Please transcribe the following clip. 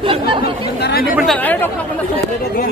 Ini bentar, ayo dok, bentar.